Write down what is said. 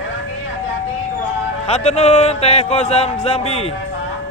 Hatur nuhun Teh Kozam Zambi.